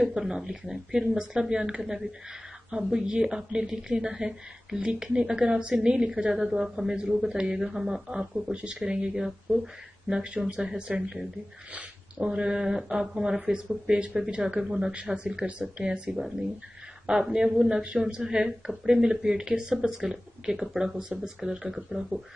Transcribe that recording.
ऊपर नाम लिखना है, फिर मसला बयान करना है। फिर अब ये आपने लिख लेना है। लिखने अगर आपसे नहीं लिखा जाता तो आप हमें ज़रूर बताइएगा, हम आपको कोशिश करेंगे कि आपको नक्श जो सा है सेंड कर दें। और आप हमारा फेसबुक पेज पर भी जाकर वो नक्श हासिल कर सकते हैं, ऐसी बात नहीं है। आपने वो नक्श जो सा है कपड़े में लपेट के सब्ज़ कलर के कपड़ा हो, सब्ज़ कलर का कपड़ा हो।